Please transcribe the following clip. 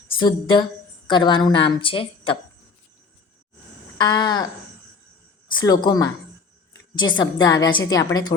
શુદ્ધ કરવાનું નામ છે તપ. આ શ્લોકોમાં જે શબ્દ આવ્યા છે તે આપણે થોડું.